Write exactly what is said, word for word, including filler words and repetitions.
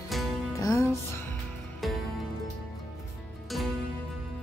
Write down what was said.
Guys.